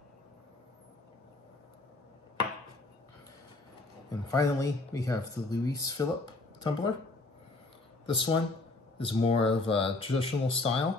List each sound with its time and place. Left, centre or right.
4.1 s speech: centre
8.1 s speech: centre